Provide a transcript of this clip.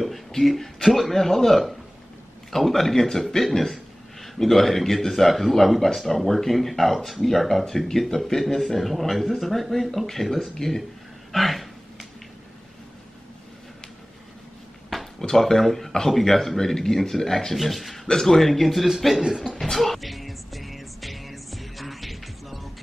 Get to it, man. Hold up. Oh, we about to get into fitness. Let me go ahead and get this out because it looks like we about to start working out. We are about to get the fitness in. Hold on, is this the right way? Okay, let's get it. All right. Well, Twa family, I hope you guys are ready to get into the action, man. Let's go ahead and get into this fitness. Dance, dance, dance. I hit the floor.